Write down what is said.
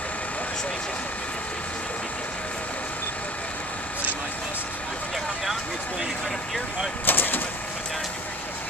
Yeah, come down. Right up here. All right. Put down.